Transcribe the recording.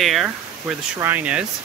There, where the shrine is.